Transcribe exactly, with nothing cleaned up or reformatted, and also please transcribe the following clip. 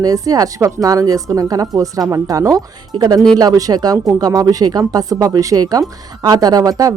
అనేసి హర్షిపాప స్నానం చేసుకున్నాక పోసిరామంటాను. ఇక్కడ నీళ్ళ అభిషేకం, కుంకుమాభిషేకం, పసుపు అభిషేకం, ఆ తర్వాత.